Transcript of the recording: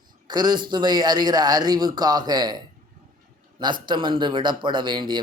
கிறிஸ்துவை அறிகிற அறிவுக்காக நஷ்டம் என்று விடப்பட வேண்டிய.